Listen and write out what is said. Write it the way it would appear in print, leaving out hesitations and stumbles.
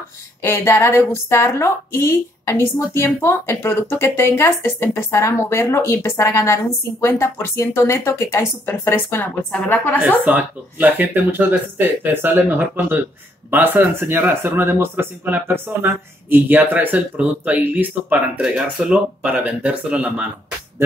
Dar a degustarlo y al mismo tiempo el producto que tengas es empezar a moverlo y empezar a ganar un 50% neto que cae súper fresco en la bolsa, ¿verdad, corazón? Exacto. La gente muchas veces te sale mejor cuando vas a enseñar a hacer una demostración con la persona y ya traes el producto ahí listo para entregárselo, para vendérselo en la mano.